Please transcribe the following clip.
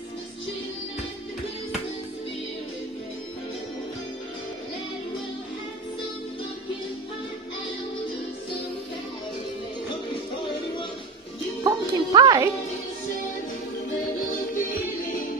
Pumpkin pie?